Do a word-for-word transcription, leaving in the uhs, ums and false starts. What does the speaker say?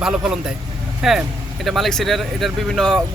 ভালো ফলন দেয়। হ্যাঁ, এটা মালিক সিডের, এটার বিভিন্ন।